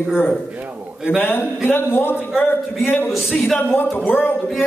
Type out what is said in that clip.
Earth. Yeah, Lord. Amen? He doesn't want the earth to be able to see. He doesn't want the world to be